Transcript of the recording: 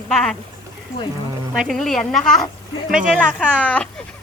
บาท หมายถึงเหรียญนะคะ ไม่ใช่ราคา